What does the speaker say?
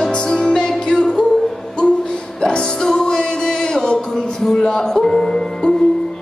To make you ooh, ooh. That's the way they all come through like ooh, ooh.